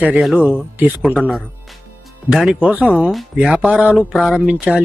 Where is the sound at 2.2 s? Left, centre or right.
Centre.